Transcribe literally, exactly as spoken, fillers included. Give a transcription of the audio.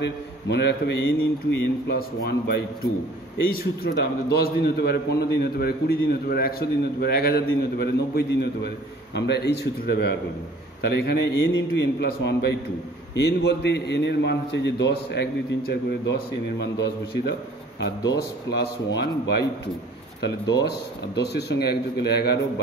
মনে রাখতে হবে N into N plus one by two. এই সূত্রটা আমাদের দশ দিন হতে পারে, পনেরো দিন হতে পারে, কুড়ি দিন হতে পারে, একশো দিন হতে পারে, এক হাজার দিন হতে পারে, নব্বই দিন হতে পারে, আমরা এই সূত্রটা ব্যবহার করব। তাহলে এখানে N into N plus one by two, N বলতে এন এর মান হচ্ছে যে দশ, এক দুই তিন চার করে দশ, এন এর মান দশ বসিয়ে দাও, আর দশ plus one by two, তাহলে দশ আর দশের সঙ্গে এক যোগ করলে এগারো।